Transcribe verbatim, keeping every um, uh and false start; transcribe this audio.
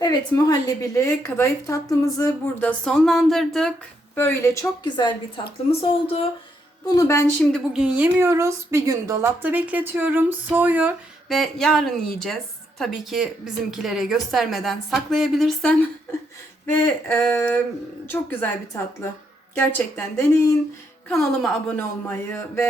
Evet, muhallebili kadayıf tatlımızı burada sonlandırdık. Böyle çok güzel bir tatlımız oldu. Bunu ben şimdi bugün yemiyoruz. Bir gün dolapta bekletiyorum. Soğuyor ve yarın yiyeceğiz. Tabii ki bizimkilere göstermeden saklayabilirsem. Ve e, çok güzel bir tatlı. Gerçekten deneyin. Kanalıma abone olmayı ve